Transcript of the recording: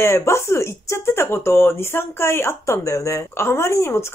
バス行っちゃってたこと2、3回あったんだよね。あまりにも疲